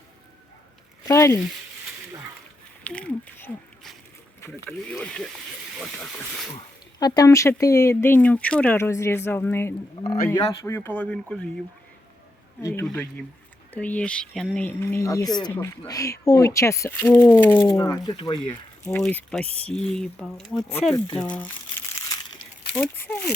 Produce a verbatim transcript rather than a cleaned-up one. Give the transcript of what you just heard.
Правильно? Да. Ну, все. Прикрию оце. Отак ось. О. А там ще ти диню вчора розрізав, не, не... А я свою половинку з'їв. І А я- ту доїм. То є ж я не, не А це я їстиму. сосна. О. Ой, час. О, На, це твоє. Ой, спасибо. Оце Оце ти. Да. Оце.